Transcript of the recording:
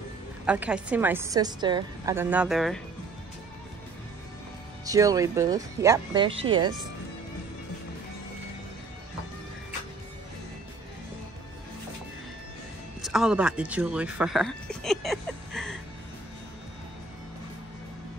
Okay, I see my sister at another jewelry booth. Yep, there she is. It's all about the jewelry for her.